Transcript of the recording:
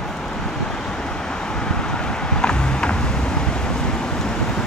(no speech)